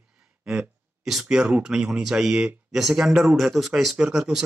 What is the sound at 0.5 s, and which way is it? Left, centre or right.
A man's voice, centre.